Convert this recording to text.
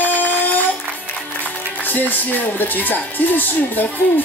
谢谢我们的局长，接着是我们的副。